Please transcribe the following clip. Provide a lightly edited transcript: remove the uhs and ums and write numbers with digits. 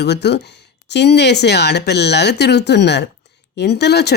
తిరుగుతూ చిందేసే ఆడపిల్లలాగా తిరుగుతున్నారు. ఇంతలో.